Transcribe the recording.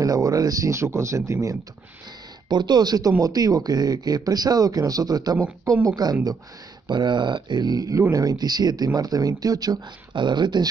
Laborales sin su consentimiento. Por todos estos motivos que he expresado, que nosotros estamos convocando para el lunes 27 y martes 28 a la retención.